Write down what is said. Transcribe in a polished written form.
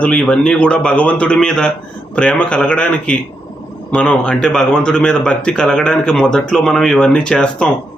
ఇవన్నీ కూడా భగవంతుడి మీద ప్రేమ కలగడానికి మనం, అంటే భగవంతుడి మీద భక్తి కలగడానికి మొదట్లో మనం ఇవన్నీ చేస్తాం.